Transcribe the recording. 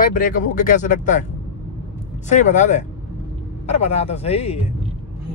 भाई ब्रेकअप होके कैसे लगता है? सही बता दे। अरे बता तो सही।